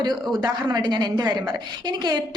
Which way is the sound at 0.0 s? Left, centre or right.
Right.